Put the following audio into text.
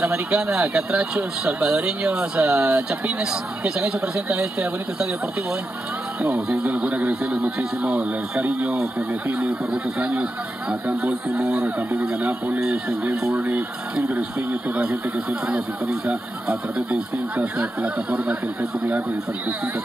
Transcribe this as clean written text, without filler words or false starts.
Centroamericana, catrachos, salvadoreños, chapines, que se han hecho presentes en este bonito estadio deportivo hoy. No, sin duda alguna agradecerles muchísimo el cariño que me tienen por muchos años acá en Baltimore, también en Annapolis, en Glen Burnie, Silver Spring y toda la gente que siempre nos sintoniza a través de distintas plataformas del Facebook Live y por distintas.